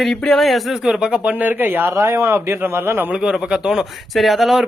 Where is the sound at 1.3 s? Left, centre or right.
Right.